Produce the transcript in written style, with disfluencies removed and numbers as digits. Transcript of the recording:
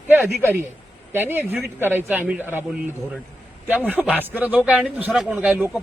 हे अधिकारी आहेत, त्यांनी एक्झिक्यूट करायचं आम्ही राबवलेलं धोरण. त्यामुळे भास्कर जाधव काय आणि दुसरा कोण काय, लोक.